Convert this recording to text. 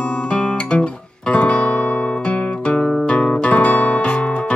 (no speech)